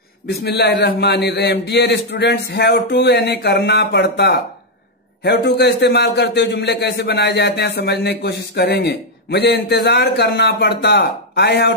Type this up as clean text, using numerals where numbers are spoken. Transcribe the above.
बिस्मिल्लाहिर्रहमानिर्रहीम। Dear students, have to यानी करना पड़ता। Have to का इस्तेमाल करते हुए जुमले कैसे बनाए जाते हैं, समझने की कोशिश करेंगे। मुझे इंतजार करना पड़ता। I have।